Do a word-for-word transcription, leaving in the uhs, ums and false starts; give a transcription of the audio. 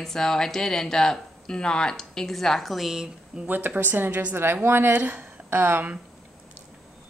So I did end up not exactly with the percentages that I wanted. Um,